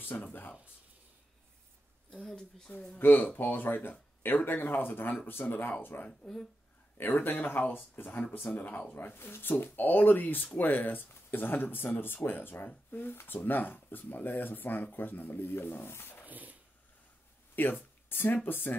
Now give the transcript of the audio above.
Of the house? 100%. Good. Pause right there. Everything in the house is 100% of the house, right? Mm-hmm. Everything in the house is 100% of the house, right? Mm-hmm. So all of these squares is 100% of the squares, right? Mm-hmm. So now, this is my last and final question. I'm going to leave you alone. If 10%